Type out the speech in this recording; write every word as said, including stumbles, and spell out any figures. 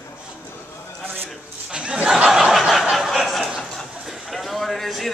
I don't either. I don't know what it is either.